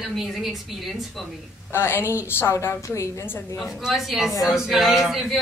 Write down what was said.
Amazing experience for me. Any shout out to Avianne at the end? Of course, yes. So Of course, yeah. guys, if you're